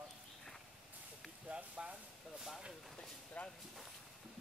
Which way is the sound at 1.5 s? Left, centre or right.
Right.